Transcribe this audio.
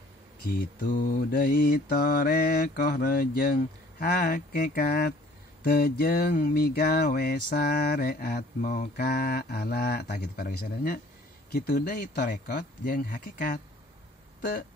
Kitu deui torekoh jeung hakikat teu jeung migawe syariat moka ala. Tah kitu para sadayana. Kitu deui torekot jeung hakikat teu.